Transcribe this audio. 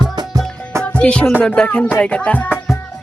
কি সুন্দর দেখেন জায়গাটা।